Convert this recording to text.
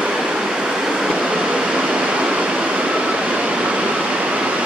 (no speech)